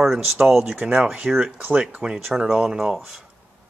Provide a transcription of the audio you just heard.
Installed, you can now hear it click when you turn it on and off.